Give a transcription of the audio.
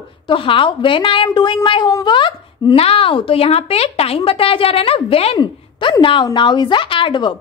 तो how, when I am doing my homework, now. तो यहाँ पे टाइम बताया जा रहा है ना, when, तो now, now is a adverb.